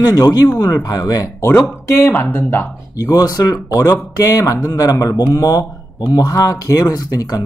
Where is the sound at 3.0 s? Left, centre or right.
Left.